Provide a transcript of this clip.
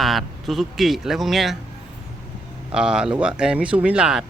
ดซูซูกิอะไรพวกเนี้ย หรือว่ามิซูมิราจ